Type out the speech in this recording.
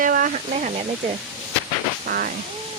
ว่าไม่หา map ไม่เจอ ไป